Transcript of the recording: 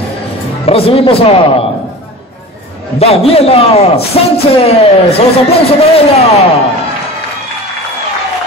Recibimos a Daniela Sánchez. Los aplausos para ella.